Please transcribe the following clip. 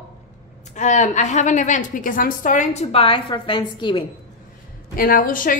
I have an event because I'm starting to buy for Thanksgiving. And I will show